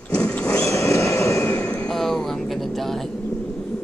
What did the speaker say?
Oh, I'm gonna die.